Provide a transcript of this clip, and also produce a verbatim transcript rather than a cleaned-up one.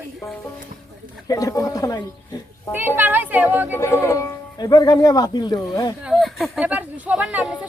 এটা কথা নাই। তিনবার হয়েছে ও কিন্তু। এবার গান গায়ে বাতিল দেবো। হ্যাঁ। এবার সবার নাম নিছে।